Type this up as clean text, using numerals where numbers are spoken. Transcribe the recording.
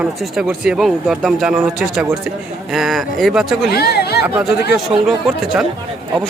চেষ্টা করছি এবং দরদাম জানানোর চেষ্টা করছি। এই বাচ্চাগুলি আপনারা যদি কেউ সংগ্রহ করতে চান অবশ্যই।